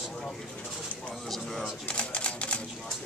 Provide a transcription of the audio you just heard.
It was about.